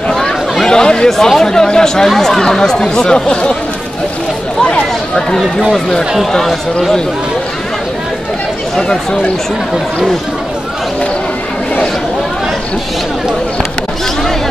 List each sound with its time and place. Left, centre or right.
0.7 s speech: centre
4.6 s a sound: left
6.3 s speech: centre
8.7 s speech: centre